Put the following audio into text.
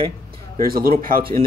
Okay, there's a little pouch in